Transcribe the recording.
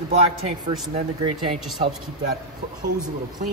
The black tank first and then the gray tank just helps keep that hose a little clean.